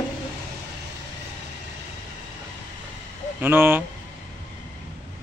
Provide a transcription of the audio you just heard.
No.